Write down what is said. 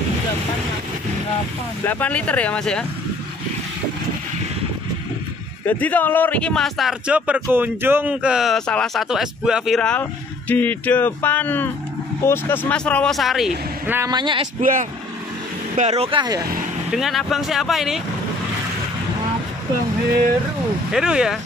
8 liter ya Mas ya. Jadi lur, iki Mas Tarjo berkunjung ke salah satu es buah viral di depan Puskesmas Rowosari. Namanya es buah Barokah ya. Dengan abang siapa ini? Abang Heru. Heru ya.